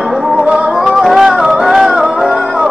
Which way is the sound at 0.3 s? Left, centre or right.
Centre.